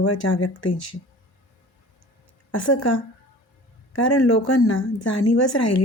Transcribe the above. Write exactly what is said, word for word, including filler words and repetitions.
जवळच्या व्यक्तींशी. असं का? कारण लोकांना जाणीवच राहिली.